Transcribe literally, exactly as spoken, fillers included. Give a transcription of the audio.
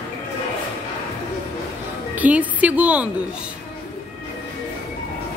quinze segundos.